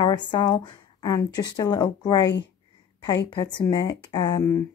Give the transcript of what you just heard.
Parasol and just a little grey paper to make